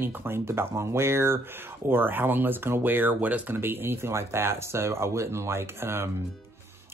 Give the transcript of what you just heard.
Claims about long wear or how long it's going to wear, what it's going to be, anything like that. So I wouldn't like,